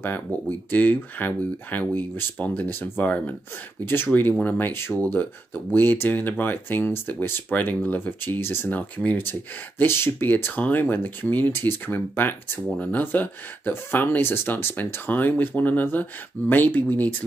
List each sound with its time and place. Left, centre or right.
0.0 s speech: left